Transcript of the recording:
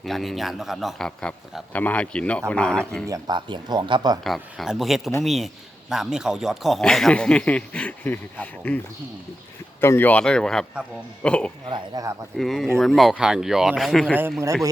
การเฮ็ดงานเนาะครับเนาะ ครับครับ ครับ ทำมาหากินเนาะ ทำ คนเฮาเนาะ มาหากินเลี้ยงปากเลี้ยงท้องครับ ครับครับ อันบ่เฮ็ดก็บ่มีน้ำมีข้าวหยอดข้อหอยครับผม ครับผม ต้องหยอดเลยบ่ครับ ครับผม โอ้ อะไรนะครับ มันเมาข้างหยอด มื้อใดบ่